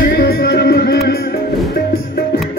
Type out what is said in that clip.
तो कर्म है।